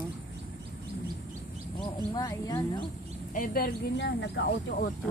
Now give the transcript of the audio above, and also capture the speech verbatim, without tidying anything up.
Oo nga, iyan, no? Evergreen na, nagka-otso-otso.